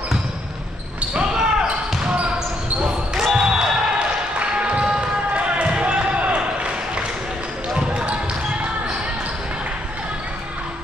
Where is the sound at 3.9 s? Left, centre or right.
Right.